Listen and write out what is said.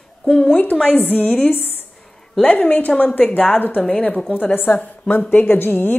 Com muito mais íris, levemente amanteigado também, né, por conta dessa manteiga de íris.